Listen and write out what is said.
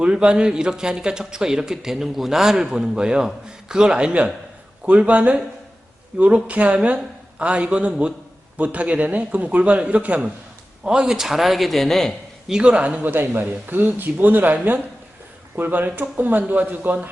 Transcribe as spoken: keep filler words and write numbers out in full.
골반을 이렇게 하니까 척추가 이렇게 되는구나를 보는 거예요. 그걸 알면 골반을 요렇게 하면 아, 이거는 못 못하게 되네. 그러면 골반을 이렇게 하면 어, 이거 잘하게 되네. 이걸 아는 거다 이 말이에요. 그 기본을 알면 골반을 조금만 도와주건.